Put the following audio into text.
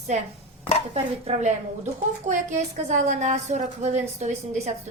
Все. Тепер відправляємо у духовку, як я і сказала, на 40 хвилин.